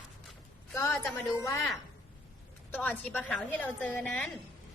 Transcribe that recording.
ก็จะมาดูว่า ตัวอ่อนชีปะขาวที่เราเจอนั้น